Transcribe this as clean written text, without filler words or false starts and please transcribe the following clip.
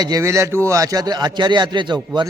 जेवेलिया to Acharya Atre Chowk.